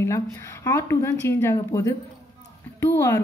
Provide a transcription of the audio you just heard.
R2 தான் change ஆக போகுது. 2R.